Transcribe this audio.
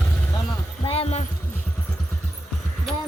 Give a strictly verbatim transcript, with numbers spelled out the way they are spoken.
Bye అమ్మా. Bye.